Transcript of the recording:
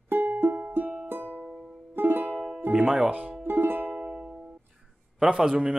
Mi maior. Para fazer o Mi